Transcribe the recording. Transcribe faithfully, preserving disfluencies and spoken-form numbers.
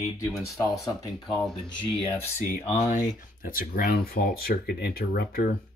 Need to install something called the G F C I. That's a ground fault circuit interrupter.